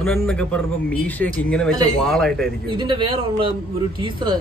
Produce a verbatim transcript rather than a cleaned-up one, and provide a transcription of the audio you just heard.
എന്നൊക്കെ പറഞ്ഞപ്പോ മീശയൊക്കെ ഇങ്ങനെ വെച്ച വാളായിട്ടായിരിക്കും. ഇതിന്റെ വേറെ ഉള്ള ഒരു ടീസർ.